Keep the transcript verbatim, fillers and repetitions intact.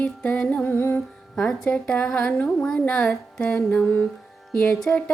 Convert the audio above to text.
కీర్తనం అచట హనుమనర్తనం ఎచట.